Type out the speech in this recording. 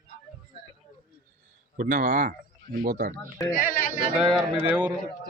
కొట్టినావా? నేను పోతాడు. పెద్దయ్య గారు, మీది ఏ ఊరు?